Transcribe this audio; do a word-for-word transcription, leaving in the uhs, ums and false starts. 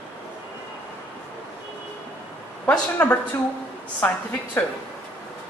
Question number two, scientific term.